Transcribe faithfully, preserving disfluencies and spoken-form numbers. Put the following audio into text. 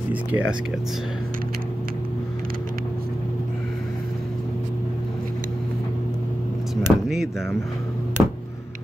These gaskets. So I'm gonna need them.